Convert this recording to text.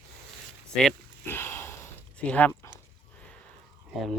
เสร็จ สิครับ แบบ